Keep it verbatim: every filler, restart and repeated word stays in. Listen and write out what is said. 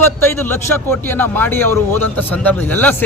ನಲವತ್ತೈದು ಲಕ್ಷ ಕೋಟಿಯನ್ನ ಮಾಡಿ ಅವರು ಹೋದಂತ ಸಂದರ್ಭದಲ್ಲಿ ಎಲ್ಲ.